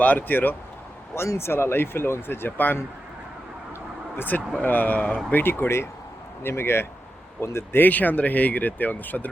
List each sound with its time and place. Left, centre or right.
0.0 s speech: left
1.1 s speech: left
4.2 s speech: left
7.8 s speech: left